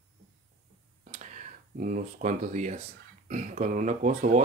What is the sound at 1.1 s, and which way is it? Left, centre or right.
Speech, right.